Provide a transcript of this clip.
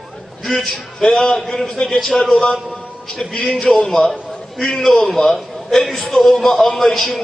Güç veya günümüzde geçerli olan işte birinci olma, ünlü olma, en üstte olma anlayışın.